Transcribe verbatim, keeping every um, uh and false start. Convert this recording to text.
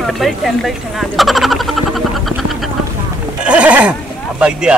बैठन बैठन आ जाओ। अब।